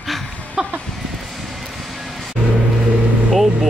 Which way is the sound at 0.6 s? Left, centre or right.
Centre.